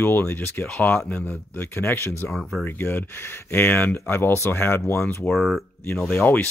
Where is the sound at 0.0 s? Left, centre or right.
Left.